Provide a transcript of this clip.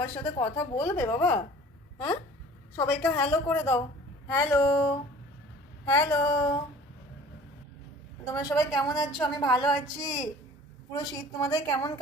সাথে কথা বলবে বাবা? হ্যাঁ, সবাইকে হ্যালো করে দাও। হ্যালো হ্যালো, তোমরা সবাই কেমন আছো? আমি ভালো আছি। পুরো শীত তোমাদের কেমন?